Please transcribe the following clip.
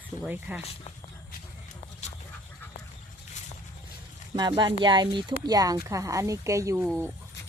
สวยค่ะ มาบ้านยายมีทุกอย่างค่ะ อันนี้แกอยู่